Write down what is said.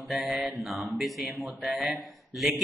होता है, नाम भी सेम होता है, लेकिन।